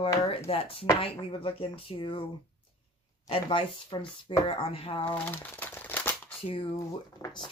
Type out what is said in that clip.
That tonight we would look into advice from Spirit on how to